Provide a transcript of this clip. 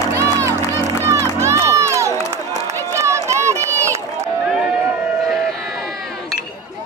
Good job, Maddie!